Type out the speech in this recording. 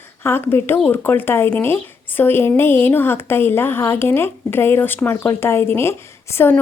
ಹಾಕಿಬಿಟ್ಟು ಹುರ್ಕೊಳ್ತಾ ಇದ್ದೀನಿ. ಸೊ ಎಣ್ಣೆ ಏನೂ ಹಾಕ್ತಾ ಇಲ್ಲ, ಹಾಗೆಯೇ ಡ್ರೈ ರೋಸ್ಟ್ ಮಾಡ್ಕೊಳ್ತಾ ಇದ್ದೀನಿ. ಸೊ.